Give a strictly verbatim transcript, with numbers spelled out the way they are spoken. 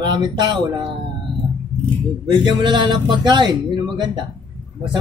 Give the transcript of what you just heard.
Maraming tao na bigyan mo na lang ng pagkain, yun ang maganda. Basta.